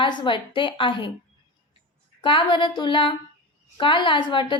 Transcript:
वाटते आहे. का बरं तुला का लाज वाटत?